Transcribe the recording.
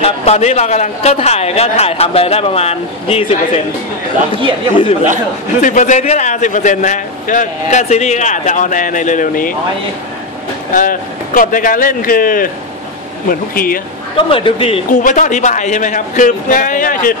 ครับตอนนี้เรากำลังก็ถ่ายทำไปได้ประมาณ 20% เหี้ยเรียกว่า 10 แล้ว 10%ก็ได้10%นะฮะก็ซีรีส์ก็อาจจะ on air ในเร็วๆนี้ กฎในการเล่นคือเหมือนทุกทีอะ ก็เหมือนทุกที กูไม่ต้องอธิบายใช่ไหมครับ คือง่ายๆคือ